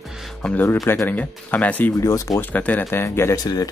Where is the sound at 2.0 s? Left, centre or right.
Left.